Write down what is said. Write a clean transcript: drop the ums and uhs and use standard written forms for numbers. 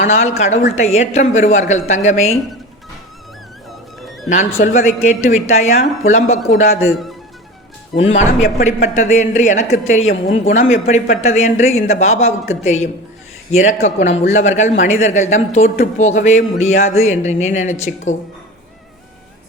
ஆனால் கடவுள்கிட்ட ஏற்றம் பெறுவார்கள் தங்கமே. நான் சொல்வதை கேட்டு விட்டாயா? புலம்பக்கூடாது. உன் மனம் எப்படிப்பட்டது என்று எனக்கு தெரியும். உன் குணம் எப்படிப்பட்டது என்று இந்த பாபாவுக்கு தெரியும். இரக்க குணம் உள்ளவர்கள் மனிதர்களிடம் தோற்று போகவே முடியாது என்று நீ நினைச்சிக்கோ.